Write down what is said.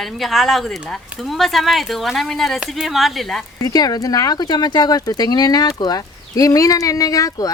ನಿಮಗೆ ಹಾಳಾಗುದಿಲ್ಲ. ತುಂಬಾ ಸಮಯ ಆಯ್ತು ಒಣ ಮೀನಿನ ರೆಸಿಪಿ ಮಾಡಲಿಲ್ಲ. ಇದಕ್ಕೆ ಒಂದು 4 ಚಮಚ ಆಗುವಷ್ಟು ತೆಂಗಿನ ಎಣ್ಣೆ ಹಾಕುವ. ಈ ಮೀನನ್ನು ಎಣ್ಣೆಗೆ ಹಾಕುವ.